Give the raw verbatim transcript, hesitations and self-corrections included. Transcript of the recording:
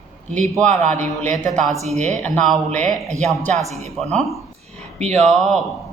လေပွားတာတွေကိုလည်းတက်တာစီတယ်အနာကိုလည်းအယောင်ကျစီတယ်ပေါ့နော်။ပြီးတော့